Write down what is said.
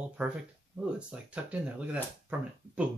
Perfect. Ooh, it's like tucked in there. Look at that. Permanent. Boom.